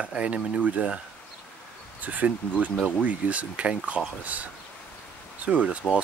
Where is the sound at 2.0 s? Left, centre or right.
Right.